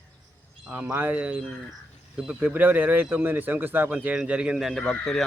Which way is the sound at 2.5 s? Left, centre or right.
Right.